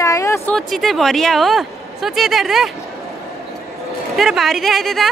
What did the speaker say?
आयो सोची चाहिँ भरिया हो। सोची यता हेर्दै, तेरो भारी देखाइदे त।